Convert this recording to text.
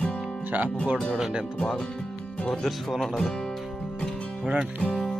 చేప కూడా చూడండి ఎంత బాగా తెరుచుకొని ఉండదు చూడండి.